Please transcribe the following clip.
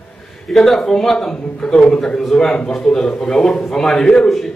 И когда Фома, там, которого мы так и называем, вошло даже в поговорку, Фома неверующий,